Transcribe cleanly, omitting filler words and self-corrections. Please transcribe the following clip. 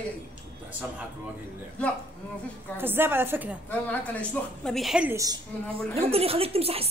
كنت اسامحك لوجه الله. لا مفيش الكلام. كذاب على فكرة. ده معاك كان هيسلخني. ما بيحلش. من أبو ده ممكن يخليك تمسح.